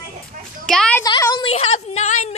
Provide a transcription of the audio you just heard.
Guys, I only have 9